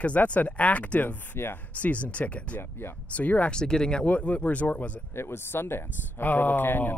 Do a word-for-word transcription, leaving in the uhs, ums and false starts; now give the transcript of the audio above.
Because that's an active mm-hmm. yeah. season ticket. Yeah, yeah. So you're actually getting at, what, what resort was it? It was Sundance, oh, Provo Canyon.